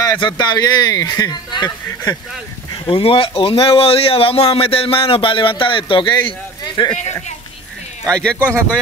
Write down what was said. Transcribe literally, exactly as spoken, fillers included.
Eso está bien. Un, nue- un nuevo día, vamos a meter mano para levantar esto, ¿ok? Yo espero que así sea. Cualquier cosa estoy.